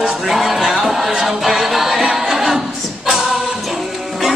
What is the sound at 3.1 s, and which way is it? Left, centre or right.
Music, centre.